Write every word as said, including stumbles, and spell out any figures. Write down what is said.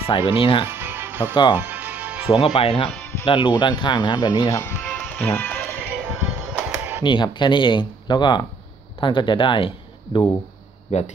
ใส่แบบนี้นะฮะแล้วก็ สวมเข้าไปนะครับด้านรูด้านข้างนะฮะแบบนี้นะครับนี่ฮะ นี่ครับแค่นี้เองแล้วก็ ท่านก็จะได้ดูแบบ